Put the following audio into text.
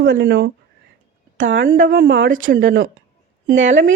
వలెను తాండవమాడుచుండును. నేల.